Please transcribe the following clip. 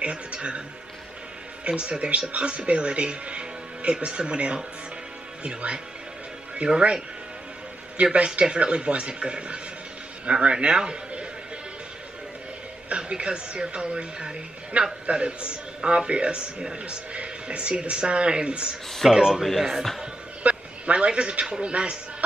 At the time. And so there's a possibility it was someone else. You know what? You were right. Your best definitely wasn't good enough. Not right now. Oh, because you're following Patty. Not that it's obvious, you know, just I see the signs. So because of my obvious. dad. But my life is a total mess.